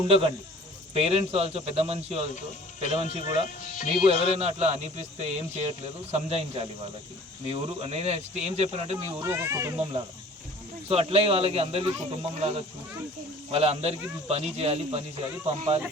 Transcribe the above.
ఉండకండి. Parents also, పెద్ద మనిషి ఆల్సో, పెద్ద మనిషి కూడా మీకు ఎవరైనా అట్లా అనిపిస్తే ఏం చేయట్లేదు, సంజాయించాలి వాళ్ళకి. మీ ఊరు, నేను ఏం చెప్పినంటే మీ ఊరు ఒక కుటుంబం లాగా. సో అట్లే వాళ్ళకి అందరికీ కుటుంబం లాగా చూసి వాళ్ళ అందరికీ పని చేయాలి, పని చేయాలి, పంపాలి.